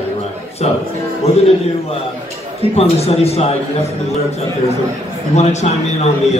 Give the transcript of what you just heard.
Right. So we're going to do Keep on the Sunny Side. You have some of the lyrics up there, so if you want to chime in on the